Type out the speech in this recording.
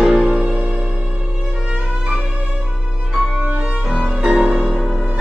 (no speech)